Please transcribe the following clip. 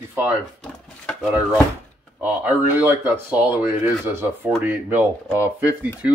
That I run. I really like that saw the way it is as a 48 mil. 52.